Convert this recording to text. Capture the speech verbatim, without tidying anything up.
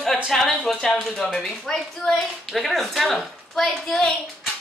A challenge? What challenge we doing, baby? We're doing. Look at him. Tell him. We're doing.